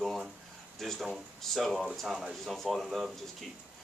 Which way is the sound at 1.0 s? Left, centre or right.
Centre.